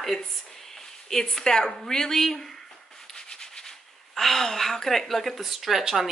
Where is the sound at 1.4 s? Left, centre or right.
Left.